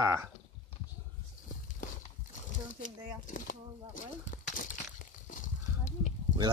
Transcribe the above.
I don't think they actually fall that way. We'll